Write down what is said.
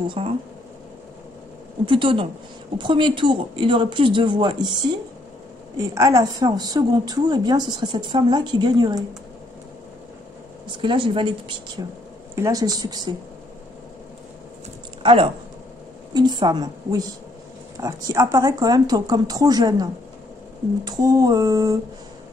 Hein. Ou plutôt non. Au premier tour, il y aurait plus de voix ici. Et à la fin, au second tour, eh bien, ce serait cette femme-là qui gagnerait. Parce que là, j'ai le valet de pique. Et là, j'ai le succès. Alors, une femme, oui. Alors, qui apparaît quand même comme trop jeune. Ou trop...